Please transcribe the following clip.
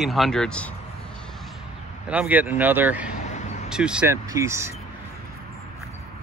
1800s, and I'm getting another 2-cent piece.